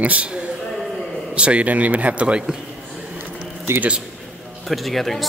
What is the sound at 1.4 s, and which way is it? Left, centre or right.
Speech, right.